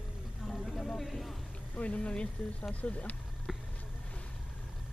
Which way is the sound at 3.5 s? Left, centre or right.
Centre.